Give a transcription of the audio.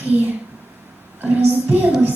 Розбило.